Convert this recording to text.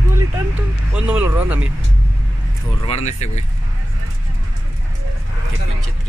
Duele tanto. Bueno, no me lo roban a mí. O robaron a este güey. Qué pinche.